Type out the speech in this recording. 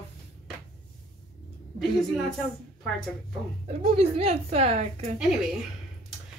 This is not a part of it. Oh. The boobies me attack. Anyway.